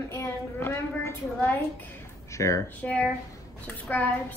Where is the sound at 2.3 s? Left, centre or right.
Left.